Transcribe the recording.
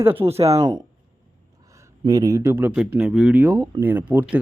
చూశాను. మీరు యూట్యూబ్లో పెట్టిన వీడియో నేను పూర్తిగా.